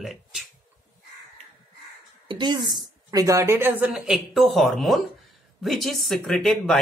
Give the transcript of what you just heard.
It is regarded as an ectohormone which is secreted by